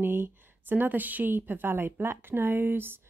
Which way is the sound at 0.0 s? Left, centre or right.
Right.